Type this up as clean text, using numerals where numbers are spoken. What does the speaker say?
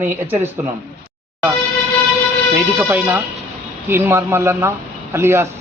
హెచ్చరిస్తున్నాం. వేదిక పైన తీన్మార్ మల్లన్న అలియాస్.